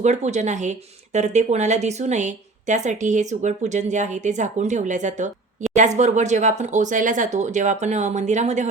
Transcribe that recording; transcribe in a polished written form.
सुगड पूजन आहे तर ते कोणाला दिसू नये त्यासाठी हे सुगड पूजन जे आहे ते झाकून ठेवलं जातं. याचबरोबर जेव्हा आपण ओसायला जातो, जेव्हा आपण मंदिरामध्ये.